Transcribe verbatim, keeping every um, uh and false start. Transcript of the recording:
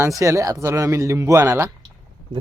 माणसे आले, आता चालू आम्ही लिंबू आणायला.